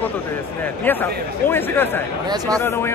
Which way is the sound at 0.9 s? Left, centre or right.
Centre.